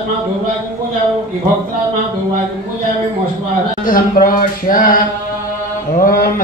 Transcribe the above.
దూర్వాకం పూజామి భోక్త్రామ దూర్వాకం పూజామి మోషవాహన సంప్రోక్ష్య. ఓం.